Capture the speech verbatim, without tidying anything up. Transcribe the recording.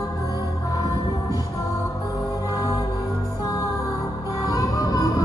Чтобы раниться опять.